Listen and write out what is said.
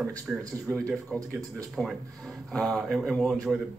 From experience, it's really difficult to get to this point, and we'll enjoy the